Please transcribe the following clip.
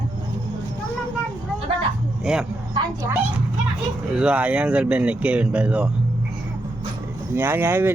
એમ જો આ એન્જલબેન ને કેવિનભાઈ જો ત્યાં આવી.